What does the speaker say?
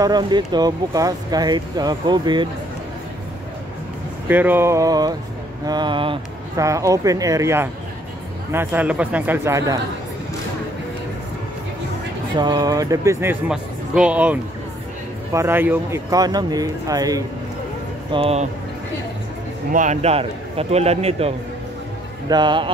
Restaurant dito bukas kahit COVID, pero sa open area, nasa labas ng kalsada. So the business must go on para yung economy ay umaandar. Katulad nito, the